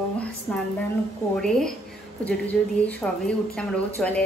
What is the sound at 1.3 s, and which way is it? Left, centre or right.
Speech, centre.